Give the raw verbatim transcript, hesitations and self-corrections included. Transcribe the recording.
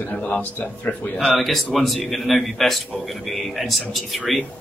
Over the last uh, three or four years? Uh, I guess the ones that you're going to know me best for are going to be N seventy-three.